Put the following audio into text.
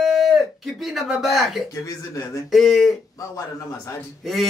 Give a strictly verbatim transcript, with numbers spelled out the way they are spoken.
Kipina baba yake. Kivisi nethe. Eh. Makwata na masati. Eh.